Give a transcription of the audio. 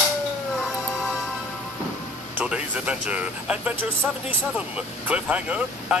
Today's adventure, Adventure 77, Cliffhanger.